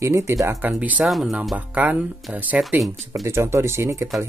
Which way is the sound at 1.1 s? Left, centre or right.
Centre.